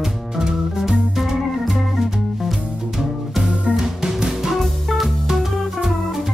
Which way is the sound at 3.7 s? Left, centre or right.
Centre.